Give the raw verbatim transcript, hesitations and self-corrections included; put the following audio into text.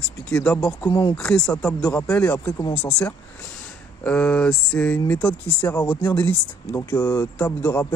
Expliquer d'abord comment on crée sa table de rappel et après comment on s'en sert. Euh, c'est une méthode qui sert à retenir des listes. Donc euh, table de rappel.